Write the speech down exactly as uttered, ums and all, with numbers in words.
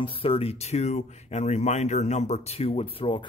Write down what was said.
thirty-two, and reminder number two would throw a